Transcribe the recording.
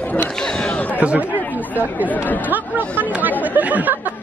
Because we Talk real funny like with.